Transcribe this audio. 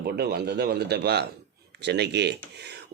போட்டு வந்ததை வந்துட்டப்பா சென்னைக்கு.